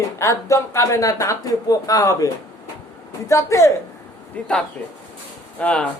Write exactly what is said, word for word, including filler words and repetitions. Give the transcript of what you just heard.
একদম খাবে না, দাঁতে পোকা হবে। ঠিক আছে, ঠিক আছে, হ্যাঁ।